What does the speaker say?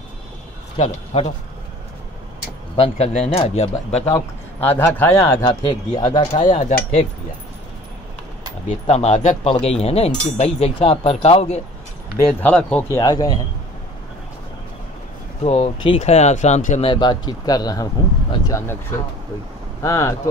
चलो हटो, बंद कर लेना। अब यह बताओ, आधा खाया आधा फेंक दिया, आधा खाया आधा फेंक दिया। अब इतना आदत पड़ गई है ना इनकी भाई, जैसा आप परकाओगे बेधड़क होके आ गए हैं। तो ठीक है, आज शाम से मैं बातचीत कर रहा हूँ अचानक से कोई, हाँ तो।